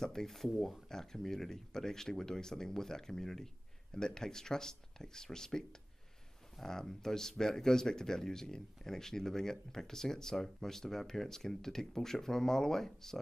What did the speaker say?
Something for our community, but actually we're doing something with our community. And that takes trust, takes respect. It goes back to values again and actually living it and practicing it. So most of our parents can detect bullshit from a mile away. So.